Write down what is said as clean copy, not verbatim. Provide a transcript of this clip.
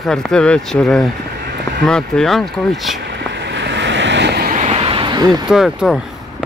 HRT Večere Mate Janković. I to je to.